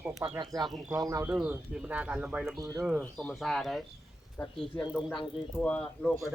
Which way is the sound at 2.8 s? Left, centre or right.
Centre.